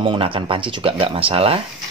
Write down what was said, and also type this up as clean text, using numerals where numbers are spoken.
Menggunakan panci juga nggak masalah.